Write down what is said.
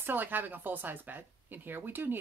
Still like having a full-size bed in here. We do need